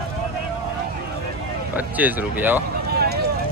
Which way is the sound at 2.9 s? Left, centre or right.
Right.